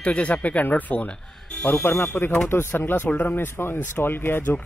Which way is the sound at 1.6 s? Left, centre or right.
Left.